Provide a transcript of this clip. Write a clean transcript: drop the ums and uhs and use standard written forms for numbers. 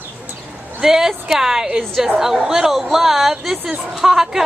This guy is just a little love. This is Paco.